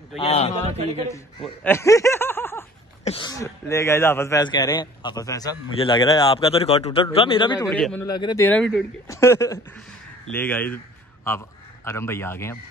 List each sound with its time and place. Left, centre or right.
0.2 s a man's voice: left
1.4 s speech: centre
3.0 s speech: centre
7.6 s a man's voice: centre